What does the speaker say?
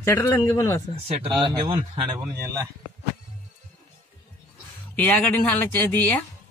ᱥᱮᱴᱮᱨ ᱞᱮᱱ ᱜᱮᱵᱚᱱ ᱢᱟᱥᱮ᱾ ᱥᱮᱴᱮᱨ ᱞᱮᱱ ᱜᱮᱵᱚᱱ, ᱦᱟᱸᱰᱮ ᱵᱚᱱ ᱧᱮᱞᱟ᱾ ᱯᱮᱭᱟ ᱜᱟᱹᱰᱤ ᱱᱟᱦᱟᱜ ᱞᱮ ᱤᱫᱤᱭᱮᱜᱼᱟ᱾